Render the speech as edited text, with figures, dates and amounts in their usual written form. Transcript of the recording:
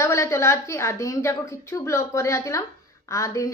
বেলা চলে আসছি, আর দিন যাকো কিছু ব্লগ করে আছিলাম, আর দিন।